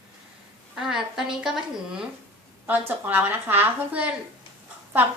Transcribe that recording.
ตอนนี้ก็มาถึงตอนจบของเรานะคะ เพื่อนๆฟัง